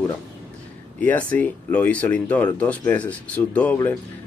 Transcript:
Y así lo hizo Lindor dos veces su doble.